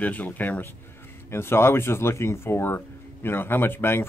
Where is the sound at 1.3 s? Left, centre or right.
Left.